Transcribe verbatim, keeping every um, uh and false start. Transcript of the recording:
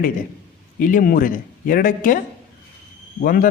ಇದೆ, ಇಲ್ಲಿ ಮೂರಿದೆ. ಎರಡಕ್ಕೆ ಒಂದು.